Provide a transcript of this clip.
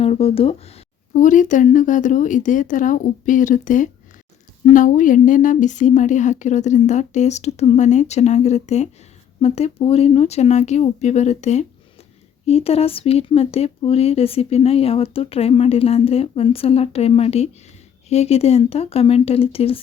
ನೋಡ್ಬೋದು. ಪೂರಿ ತಣ್ಣಗಾದರೂ ಇದೇ ಥರ ಉಬ್ಬಿ ಇರುತ್ತೆ. ನಾವು ಎಣ್ಣೆನ ಬಿಸಿ ಮಾಡಿ ಹಾಕಿರೋದ್ರಿಂದ ಟೇಸ್ಟ್ ತುಂಬಾ ಚೆನ್ನಾಗಿರುತ್ತೆ ಮತ್ತು ಪೂರಿನೂ ಚೆನ್ನಾಗಿ ಉಬ್ಬಿ ಬರುತ್ತೆ. ಈ ಥರ ಸ್ವೀಟ್ ಮತ್ತು ಪೂರಿ ರೆಸಿಪಿನ ಯಾವತ್ತೂ ಟ್ರೈ ಮಾಡಿಲ್ಲ ಅಂದರೆ ಒಂದು ಸಲ ಟ್ರೈ ಮಾಡಿ ಹೇಗಿದೆ ಅಂತ ಕಮೆಂಟಲ್ಲಿ ತಿಳಿಸಿ.